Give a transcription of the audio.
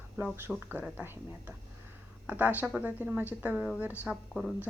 Blog shoot करत आहे मी आता. आता अशा पद्धतीने माझे तवे वगैरे साफ करून.